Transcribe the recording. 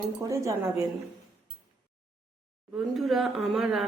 করে জানাবেন। বন্ধুরা, আমার।